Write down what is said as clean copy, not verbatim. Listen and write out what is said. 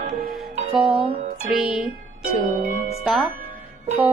4 3 2 stop.